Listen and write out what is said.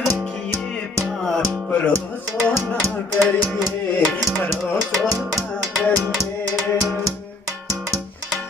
रखिए पार, भरोसो ना करिए, भरोसो ना करिए।